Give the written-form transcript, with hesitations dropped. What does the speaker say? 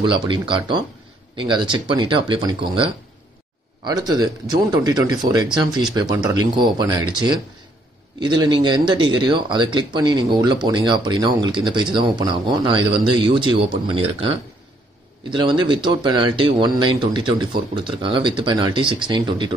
அப்படின்னு காட்டும். நீங்கள் அதை செக் பண்ணிவிட்டு அப்ளை பண்ணிக்கோங்க. அடுத்தது June 2024 exam fees pay பண்ணுற லிங்க்கும் ஓப்பன் ஆகிடுச்சு. இதில் நீங்கள் எந்த டிகிரியோ அதை கிளிக் பண்ணி நீங்கள் உள்ளே போனீங்க அப்படின்னா உங்களுக்கு இந்த பேஜ் தான் ஓப்பன் ஆகும். நான் இது வந்து யூஜி ஓப்பன் பண்ணியிருக்கேன். இதில் வந்து without penalty 1/9/2024 கொடுத்துருக்காங்க. With penalty 6/9/20.